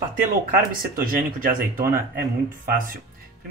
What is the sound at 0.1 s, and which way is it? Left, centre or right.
Speech, right.